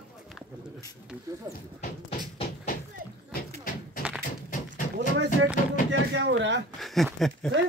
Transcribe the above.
बोलो भाई सेठ लोगों क्या क्या हो रहा है?